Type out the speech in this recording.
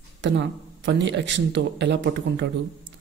తన ఫన్నీ యాక్షన్తో ఎలా పట్టుకుంటాడు?